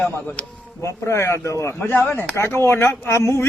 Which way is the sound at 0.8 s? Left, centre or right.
Left.